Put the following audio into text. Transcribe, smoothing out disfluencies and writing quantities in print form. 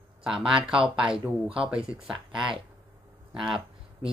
สามารถเข้าไปดูเข้าไปศึกษาได้ นะครับ